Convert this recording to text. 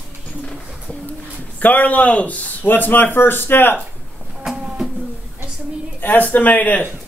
Carlos, what's my first step? Estimate it. Estimate it.